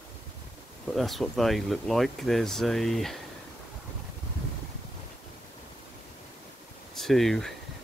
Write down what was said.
But that's what they look like. There's a two